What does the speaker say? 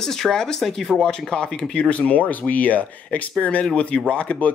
This is Travis. Thank you for watching Coffee, Computers, and More as we experimented with the Rocketbook